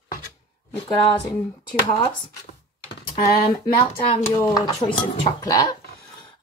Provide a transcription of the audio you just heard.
We've got ours in two halves. Melt down your choice of chocolate.